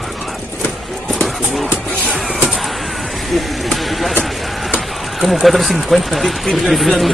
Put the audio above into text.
Como 4.50. Porque